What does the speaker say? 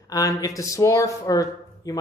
And if the swarf, or you